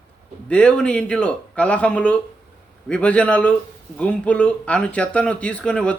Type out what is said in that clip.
దేవుని ఇంటిలో కలహములు, విభజనలు, గుంపులు అను చెత్తను తీసుకొని.